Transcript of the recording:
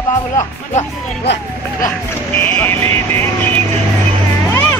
बाबु ल ल ल।